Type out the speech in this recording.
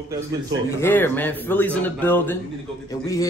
We here, man. Philly's in the building, and we here.